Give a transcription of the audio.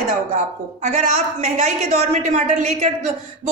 होगा आपको। अगर आप महंगाई के दौर में टमाटर लेकर।